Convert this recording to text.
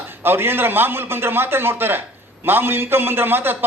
ಅವ್ರು ಏನಾರ ಮಾಮೂಲು ಬಂದ್ರೆ ಮಾತ್ರ ನೋಡ್ತಾರೆ, ಮಾಮೂಲು ಇನ್ಕಮ್ ಬಂದ್ರೆ ಮಾತ್ರ.